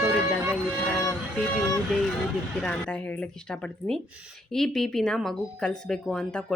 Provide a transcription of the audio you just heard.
ಇದ್ದಾಗ ಈ ಥರ ಪೀಪಿ ಊದೇ ಊದಿರ್ತೀರಾ ಅಂತ ಹೇಳಕ್ಕೆ ಇಷ್ಟಪಡ್ತೀನಿ. ಈ ಪೀಪಿನ ಮಗು ಕಲಿಸ್ಬೇಕು ಅಂತ.